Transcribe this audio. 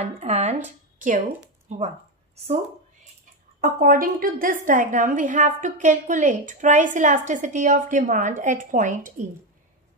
And Q1. So according to this diagram, we have to calculate price elasticity of demand at point E.